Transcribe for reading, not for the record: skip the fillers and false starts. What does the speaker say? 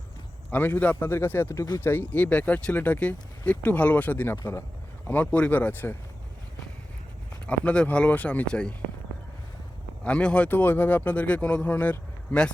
আমি শুধু আপনাদের কাছে এতটুকুই চাই, এই বেকার ছেলেটাকে একটু ভালোবাসা দিন আপনারা। আমার পরিবার আছে, আপনাদের ভালোবাসা আমি চাই। আমি হয়তো ওইভাবে আপনাদেরকে কোনো ধরনের মেসেজ।